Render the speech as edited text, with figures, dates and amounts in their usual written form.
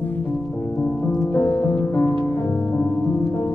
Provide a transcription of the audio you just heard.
(no speech)